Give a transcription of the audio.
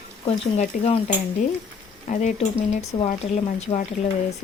కొంచెం గట్టిగా ఉంటాయండి. అదే 2 మినిట్స్ వాటర్లో, మంచి వాటర్లో వేసి.